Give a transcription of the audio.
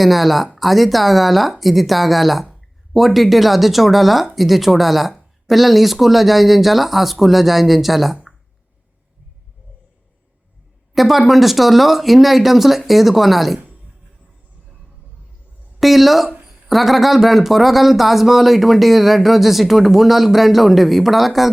తినాలా, అది తాగాల, ఇది తాగాల, ఓటీటీలో అది చూడాలా, ఇది చూడాలా, పిల్లల్ని ఈ స్కూల్లో జాయిన్ చేయించాలా, ఆ స్కూల్లో జాయిన్ చేయించాలా, డిపార్ట్మెంట్ స్టోర్లో ఇన్ని ఐటమ్స్లో ఏది కొనాలి, టీల్లో రకరకాల బ్రాండ్లు. పూర్వకాలం తాజ్మహల్ ఇటువంటి రెడ్ రోజెస్ ఇటువంటి 3-4 బ్రాండ్లు ఉండేవి. ఇప్పుడు అలా కాదు.